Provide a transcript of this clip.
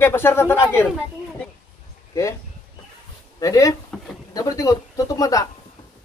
Okey, peserta terakhir. Okey. Ready? Tidak boleh tengok, tutup mata.